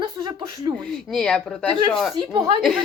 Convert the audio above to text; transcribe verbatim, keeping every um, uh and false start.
Нас уже пошлють. Ні, я про те, Ти вже що всі погані.